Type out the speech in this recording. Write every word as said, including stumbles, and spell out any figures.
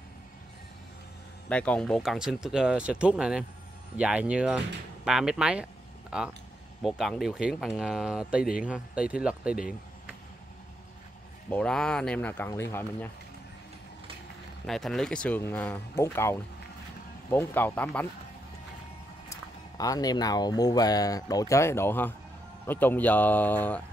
Đây còn bộ cần xin xịt thuốc này anh em, dài như ba mét mấy đó. Bộ cần điều khiển bằng ti điện ha, ti thủy lực, ti điện. Bộ đó anh em nào cần liên hệ mình nha. Này thanh lý cái sườn bốn cầu này, bốn cầu tám bánh. Đó, anh em nào mua về độ chế độ ha. Nói chung giờ.